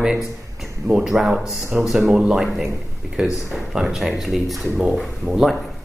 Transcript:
More droughts, and also more lightning, because climate change leads to more lightning.